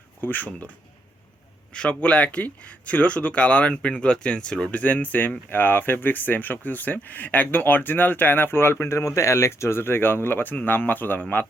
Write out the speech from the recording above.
খুবই সুন্দর। সবগুলো একই ছিল, শুধু কালার অ্যান্ড প্রিন্টগুলো চেঞ্জ ছিল। Design same, fabric same, সব কিছু সেম। একদম original China floral প্রিন্টের মধ্যে অ্যালেক্স জর্জেটের গাউনগুলো পাচ্ছেন নামমাত্র দামে, মাত্র।